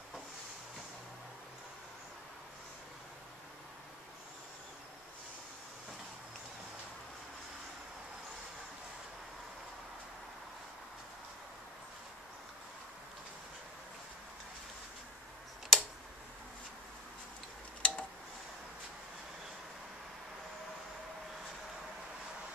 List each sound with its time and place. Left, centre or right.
15.7 s tick: centre
17.8 s tick-tock: left